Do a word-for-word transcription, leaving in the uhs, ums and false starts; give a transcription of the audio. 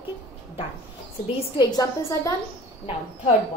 Okay, done. So these two examples are done. Now third one.